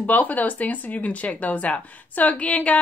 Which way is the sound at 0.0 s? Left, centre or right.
Left.